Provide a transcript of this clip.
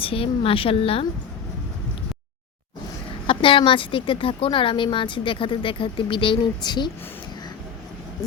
মাশাল্লাহ। আপনারা মাছ দেখতে থাকুন, আর আমি মাছ দেখাতে দেখাতে বিদায় নিচ্ছি।